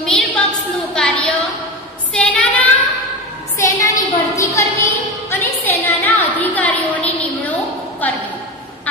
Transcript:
મીર બક્ષનું કાર્ય સેનાની ભરતી કરવી અને સેનાના અધિકારીઓની નિમણૂક કરવી.